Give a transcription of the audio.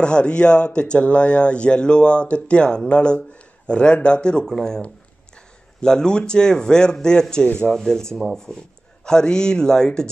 ہری آ تے چلنا آ، یلو آ تے دھیان نال، ریڈ آ تے رکنا آ۔ La luce verde accesa del semaforo, Hari light.